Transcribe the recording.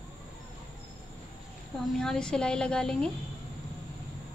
तो हम यहाँ भी सिलाई लगा लेंगे।